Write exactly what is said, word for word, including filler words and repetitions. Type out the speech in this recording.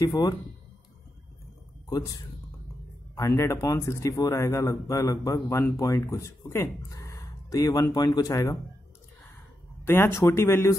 Four कुछ hundred upon sixty four आएगा लगभग लगभग वन पॉइंट कुछ। ओके, तो ये वन पॉइंट कुछ आएगा। तो यहाँ छोटी वैल्यूज।